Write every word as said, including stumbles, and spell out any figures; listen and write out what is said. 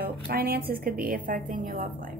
Finances could be affecting your love life.